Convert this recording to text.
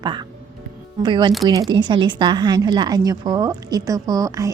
Pa. Number 1 po natin sa listahan, hulaan niyo po, ito po ay